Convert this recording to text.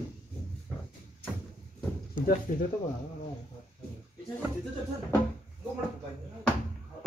Ijas ditutup ora? Bisa ditutup, San. Engko mlebu banyu.